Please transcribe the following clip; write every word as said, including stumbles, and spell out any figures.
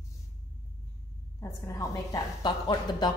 That's gonna help make that buckle, or the buckle.